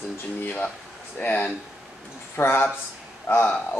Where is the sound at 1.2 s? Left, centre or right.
Left.